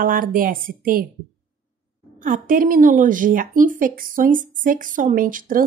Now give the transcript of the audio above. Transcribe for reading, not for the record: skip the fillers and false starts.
Falar DST? A terminologia infecções sexualmente